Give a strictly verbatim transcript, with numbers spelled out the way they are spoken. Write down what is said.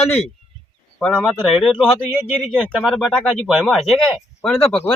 આલી. પણ અમારે તો રૈડો એટલું હતું એ જ જીરી છે. તમારે બટાકા હજી ભયમાં હશે કે? પણ એ તો ભગવાન.